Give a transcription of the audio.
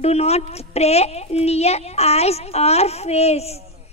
Do not spray near eyes or face.